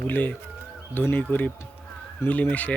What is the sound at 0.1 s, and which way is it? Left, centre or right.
Speech, left.